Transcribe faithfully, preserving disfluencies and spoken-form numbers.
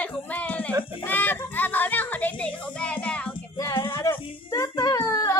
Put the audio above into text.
ของแม่เลยแม่อร่อยแม่ของเด็กๆของแม่แม่เอาเก็บ เดี๋ยวเดี๋ยวตื้อตื้อ